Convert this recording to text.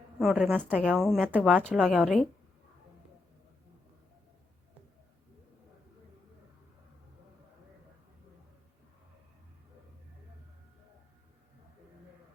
ನೋಡಿರಿ, ಮಸ್ತ್ ಆಗ್ಯಾವು, ಮೆತ್ತಗೆ ಭಾಳ ಚಲೋ ಆಗ್ಯಾವ ರೀ.